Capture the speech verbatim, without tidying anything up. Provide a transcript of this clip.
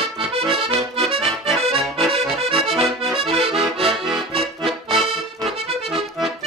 (no speech)